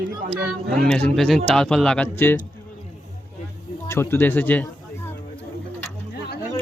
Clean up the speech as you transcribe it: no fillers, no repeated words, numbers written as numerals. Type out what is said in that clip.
এখন মেশিন ফেশিন তারপর লাগাচ্ছে, ছোট্টুদা এসেছে।